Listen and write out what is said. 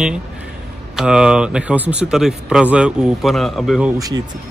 Nechal jsem si tady v Praze u pana Abyho ušít.